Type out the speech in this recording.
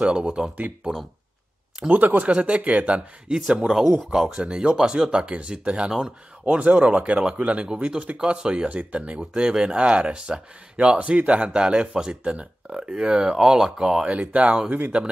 Katsojaluvut on tippunut. Mutta koska se tekee tämän itsemurhauhkauksen, niin jopas jotakin sitten hän on seuraavalla kerralla kyllä niin kuin vitusti katsojia sitten niin kuin TVn ääressä. Ja siitähän tämä leffa sitten alkaa. Eli tämä on hyvin tämmöinen.